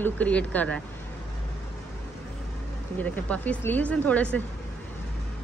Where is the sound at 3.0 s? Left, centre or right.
Centre.